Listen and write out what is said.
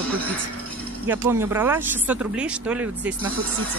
Купить. Я помню, брала 600 рублей, что ли, вот здесь на Фуд Сити.